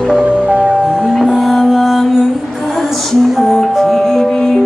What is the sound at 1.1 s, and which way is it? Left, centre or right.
Music, centre.